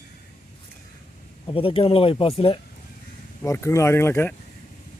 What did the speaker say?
അപ്പോൾ ഇതൊക്കെ നമ്മളെ ബൈപ്പാസിലെ വർക്കുകളും കാര്യങ്ങളൊക്കെ.